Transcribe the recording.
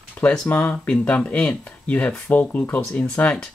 Plasma being dumped in. You have 4 glucose inside.